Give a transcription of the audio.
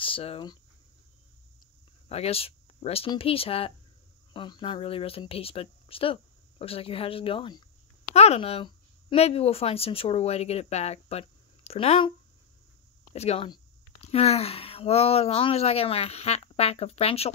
So, I guess rest in peace, hat. Well, not really rest in peace, but still, looks like your hat is gone. I don't know. Maybe we'll find some sort of way to get it back, but for now, it's gone. Well, as long as I get my hat back eventually.